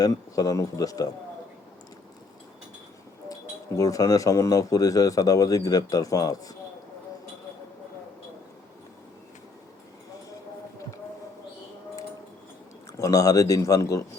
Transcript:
প্রধান উপদেষ্টা। গুলশানে সমন্বয়ক পরিচয়ে চাঁদাবাজি, গ্রেপ্তার ৫। অনাহারে দিন পার।